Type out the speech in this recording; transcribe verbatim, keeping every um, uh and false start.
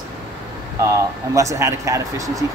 Uh, unless it had a cat efficiency.